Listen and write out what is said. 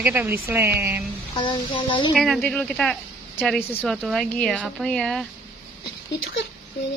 Kita beli slime. Kalau misalnya Nanti dulu kita cari sesuatu lagi ya. Apa ya? Itu kan.